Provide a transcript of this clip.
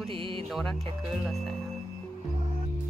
물이 노랗게 그을렀어요.